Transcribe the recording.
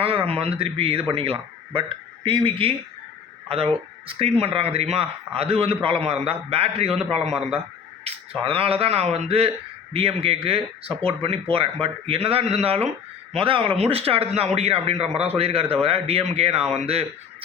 நம்ம வந்து திருப்பி இது பண்ணிக்கலாம். பட் டிவிக்கு அதை ஸ்க்ரீன் பண்ணுறாங்க தெரியுமா, அது வந்து ப்ராப்ளமாக இருந்தால், பேட்ரி வந்து ப்ராப்ளமாக இருந்தால், ஸோ அதனால தான் நான் வந்து டிஎம்கேக்கு சப்போர்ட் பண்ணி போகிறேன். பட் என்ன தான் இருந்தாலும் மொதல் அவங்கள முடிச்சுட்டு அடுத்து நான் முடிக்கிறேன் அப்படின்ற மாதிரி தான் சொல்லியிருக்காரு தவிர, டிஎம்கே நான் வந்து